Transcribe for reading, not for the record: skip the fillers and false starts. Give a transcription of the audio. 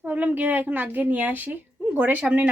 ভাবলাম গিয়ে এখন আগে নিয়ে আসি, ঘরের সামনে।